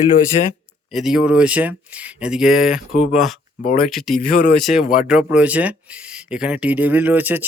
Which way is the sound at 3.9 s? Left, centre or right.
Centre.